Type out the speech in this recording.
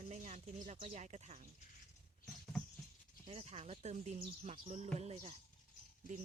มันไม่งามทีนี้เราก็ย้ายกระถาง ย้ายกระถางแล้วเติมดินหมักล้วนๆเลยค่ะ ดิน